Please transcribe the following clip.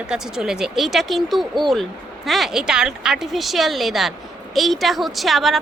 কাছে চলে যায়। এইটা কিন্তু ওল, হ্যাঁ, এটা আর্টিফিশিয়াল লেদার। এইটা হচ্ছে আবার।